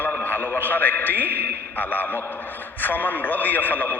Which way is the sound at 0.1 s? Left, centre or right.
Left.